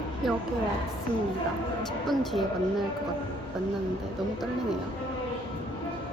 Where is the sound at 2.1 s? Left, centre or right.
Centre.